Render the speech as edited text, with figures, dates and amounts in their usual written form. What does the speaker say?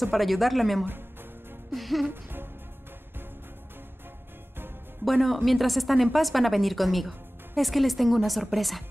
Para ayudarla, mi amor. Bueno, mientras están en paz, van a venir conmigo. Es que les tengo una sorpresa.